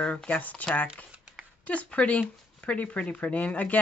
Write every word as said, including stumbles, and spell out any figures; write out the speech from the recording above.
Guest check. Just pretty, pretty, pretty, pretty. And again,